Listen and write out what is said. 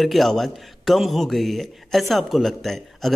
की आवाज़ कम हो गई है ऐसा आपको लगता है। अगर